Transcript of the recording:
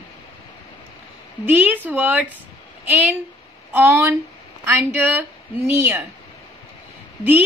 These words in, on, under, near. These